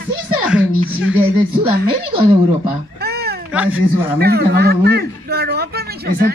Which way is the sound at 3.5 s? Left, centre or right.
Centre.